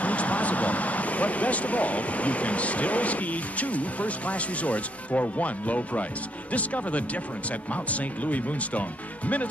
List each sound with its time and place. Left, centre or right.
0.0 s speech: left